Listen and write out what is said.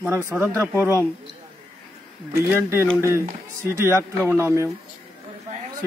మనకు స్వతంత్ర పూర్వం డిఎన్టీ నుండి సిటీ యాక్ట్లో ఉన్నాం మేము.